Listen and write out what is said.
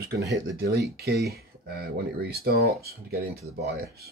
Just going to hit the delete key when it restarts to get into the BIOS.